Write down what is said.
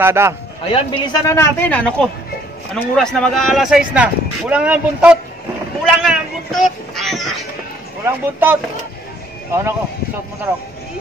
Ayan, bilisan na natin. Ano ko? Anong oras na, mag-aalas 6 na? Kulang na ang buntot. Kulang na ang buntot. Ah! Kulang buntot. Ano ko? Suot mo na raw.